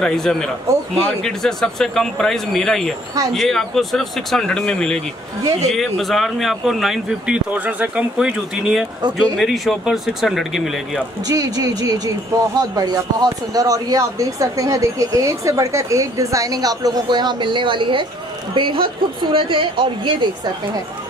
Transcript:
Price है मेरा। Market से सबसे कम प्राइस मेरा ही है। ये आपको सिर्फ 600 में मिलेगी। ये बाजार में आपको 950 1000 से कम कोई जूती नहीं है, जो मेरी शॉप पर 600 की मिलेगी आपको। जी जी जी जी, बहुत बढ़िया, बहुत सुंदर। और ये आप देख सकते हैं, देखिए एक से बढ़कर एक डिजाइनिंग आप लोगों को यहाँ मिलने वाली है, बेहद खूबसूरत है। और ये देख सकते हैं।